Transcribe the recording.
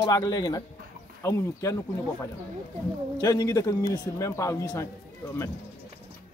Boobaak léegi nag amuñu kenn ku ñu ko fajal. Ca ñu ngi dëkk ak ministre même pas 800 mètres.